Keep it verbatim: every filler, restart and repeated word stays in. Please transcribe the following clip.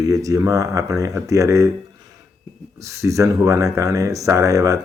જેમાં આપણે અત્યારે સિઝન હોવાના કારણે સારા એવા.